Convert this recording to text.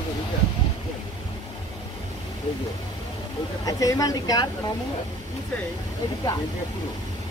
আচ্ছা, এই মালটি কার মামু? এদিকে।